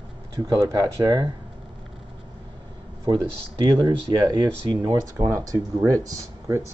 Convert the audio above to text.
Two-color patch there. For the Steelers, yeah, AFC North going out to Grits. Grits.